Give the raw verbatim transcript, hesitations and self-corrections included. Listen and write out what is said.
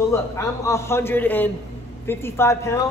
So look, I'm a hundred and fifty-five pounds.